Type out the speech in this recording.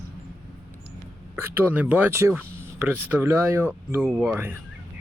Хто не бачив, представляю до уваги.